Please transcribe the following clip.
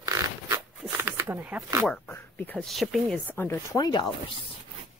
This is going to have to work because shipping is under $20.